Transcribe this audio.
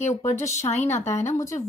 के ऊपर जो शाइन आता है ना, मुझे।